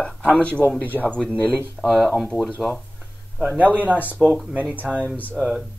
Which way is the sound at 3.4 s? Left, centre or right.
Right.